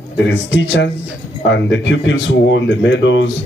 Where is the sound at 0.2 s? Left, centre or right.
Left.